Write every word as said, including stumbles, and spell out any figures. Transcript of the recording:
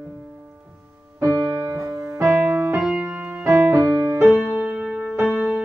(no speech)